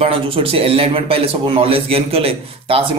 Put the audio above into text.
ଯେଉଁ ସେଠି ସେ ଏନଲାଇଟମେଣ୍ଟ ପାଇଲେ, ସବୁ ନଲେଜ ଗେନ୍ କଲେ, ତା ସେ।